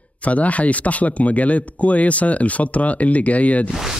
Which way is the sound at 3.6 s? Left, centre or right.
Centre.